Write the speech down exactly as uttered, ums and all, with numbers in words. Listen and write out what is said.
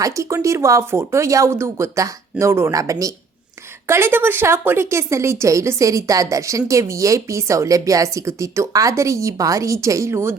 ಹಾಕಿಕೊಂಡಿರುವ photo ಯಾವುದು ಗೊತ್ತಾ? ನೋಡೋಣ ಬನ್ನಿ. ಕಳೆದ ವರ್ಷ ಕೊಲೆ ಕೇಸ್ನಲ್ಲಿ ಜೈಲು ಸೇರಿದ್ದ ದರ್ಶನ್ಗೆ ವಿಐಪಿ ಸೌಲಭ್ಯ ಸಿಗುತ್ತಿತ್ತು. ಆದರೆ ಈ ಬಾರಿ ಜೈಲು.